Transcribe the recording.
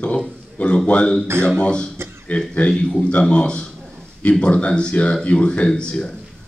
Con lo cual, digamos, ahí juntamos importancia y urgencia.